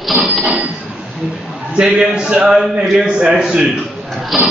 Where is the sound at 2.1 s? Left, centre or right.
Centre.